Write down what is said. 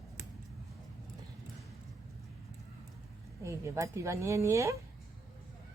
এই যে বাটি বানিয়ে নিয়ে।